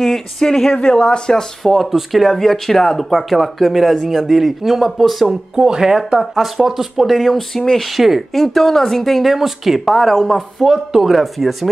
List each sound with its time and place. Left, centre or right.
0.0 s speech: centre
1.6 s speech: centre
2.3 s speech: centre
4.4 s speech: centre
8.5 s speech: centre
10.7 s speech: centre